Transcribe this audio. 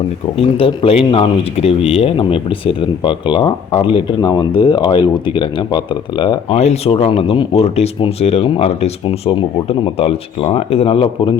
பண்ணிக்கோங்க. இந்த plain non veg கிரேவியை நம்ம எப்படி செய்கிறதுன்னு பார்க்கலாம். 1/2 லிட்டர் நான் வந்து ஆயில் ஊற்றிக்கிறேங்க பாத்திரத்தில். ஆயில் சூடானதும் 1 டீஸ்பூன் சீரகம், 1/2 டீஸ்பூன் சோம்பு போட்டு நம்ம தாளிச்சிக்கலாம். இது நல்லா பொரிஞ்ச.